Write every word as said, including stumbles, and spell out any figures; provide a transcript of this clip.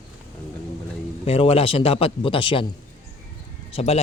Tanggal yung balahibo. Pero wala siyang dapat butas yan. Sa balay.